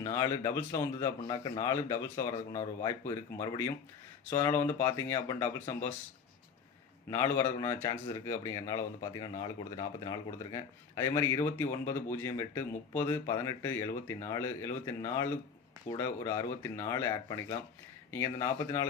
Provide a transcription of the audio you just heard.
4 டபுள்ஸில் வந்தது அப்படின்னாக்கா 4 டபுள்ஸில் வரதுக்குண்டான ஒரு வாய்ப்பு இருக்குது மறுபடியும். ஸோ அதனால் வந்து பார்த்தீங்க அப்படின்னு டபுள்ஸ் நம்பர்ஸ் 4 வரதுக்குண்டான சான்சஸ் இருக்குது அப்படிங்கிறனால வந்து பார்த்தீங்கன்னா 4 கொடுத்து 44 கொடுத்துருக்கேன். அதே மாதிரி 29 08 30 18 74 74 கூட ஒரு 64 ஆட் பண்ணிக்கலாம். நீங்கள் இந்த 44.